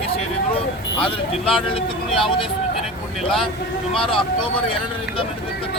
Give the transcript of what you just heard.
ಸೇರಿದ್ರು. ಆದರೆ ಜಿಲ್ಲಾಡಳಿತಕ್ಕೂ ಯಾವುದೇ ಸೂಚನೆ ಕೊಡಲಿಲ್ಲ. ಸುಮಾರು ಅಕ್ಟೋಬರ್ 2ರಿಂದ ನಡೆದಿರ್ತಕ್ಕಂಥ.